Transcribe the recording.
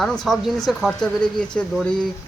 কারণ সব জিনিসের খরচা বেড়ে গিয়েছে, দড়ি।